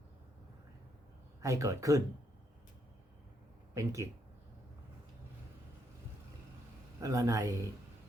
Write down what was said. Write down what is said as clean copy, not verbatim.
ให้เกิดขึ้น เป็นกิจ และใน